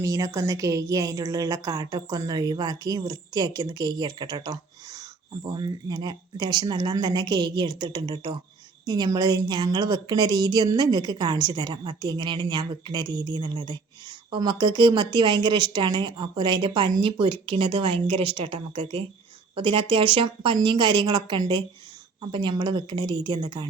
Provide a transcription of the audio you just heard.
മീനൊക്കെ ഒന്ന് കഴുകി അതിന്റെ ഉള്ളിലുള്ള കാട്ടൊക്കെ ഒന്ന് ഒഴിവാക്കി വൃത്തിയാക്കി ഒന്ന് കഴുകി എടുക്കട്ടെ കേട്ടോ. അപ്പം ഞാൻ അത്യാവശ്യം നല്ലോണം തന്നെ കഴുകി എടുത്തിട്ടുണ്ട് കേട്ടോ. ഇനി ഞങ്ങൾ വെക്കണ രീതി ഒന്ന് നിങ്ങൾക്ക് കാണിച്ചു തരാം, മത്തി എങ്ങനെയാണ് ഞാൻ വെക്കണ രീതി എന്നുള്ളത്. അപ്പോൾ മക്കൾക്ക് മത്തി ഭയങ്കര ഇഷ്ടമാണ്. അപ്പോൾ അതിന്റെ പഞ്ഞി പൊരിക്കണത് ഭയങ്കര ഇഷ്ടമാണ് കേട്ടോ മക്കൾക്ക്. അപ്പോൾ ഇതിനത്യാവശ്യം പഞ്ഞിയും കാര്യങ്ങളൊക്കെ ഉണ്ട്. അപ്പം നമ്മൾ വെക്കണ രീതി ഒന്ന് കാണാം.